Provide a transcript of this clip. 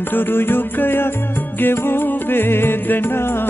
අඳුරු යුගයක් ගෙවූ වේදනා.